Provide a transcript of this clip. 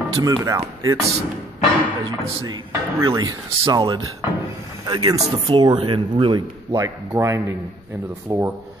to move it out. It's, as you can see, really solid against the floor and really like grinding into the floor.